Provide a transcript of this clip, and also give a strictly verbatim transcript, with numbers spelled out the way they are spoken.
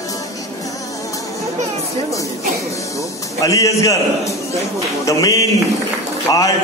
Ali Asghar, the main heart.